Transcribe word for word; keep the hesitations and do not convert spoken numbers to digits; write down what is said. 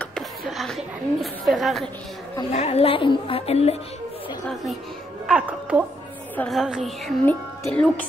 פה פרארי, אני פרארי, הנעליים האלה פרארי, הכל פה פרארי, אני דלוקס.